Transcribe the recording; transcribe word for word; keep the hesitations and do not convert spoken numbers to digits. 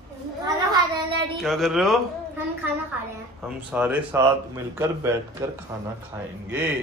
खाना खा रहे हैं डैडी। क्या कर रहे हो? हम खाना खा रहे हैं। हम सारे साथ मिलकर बैठकर खाना खाएंगे।